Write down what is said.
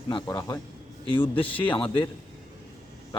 না করা হয়, এই উদ্দেশ্যেই আমাদের।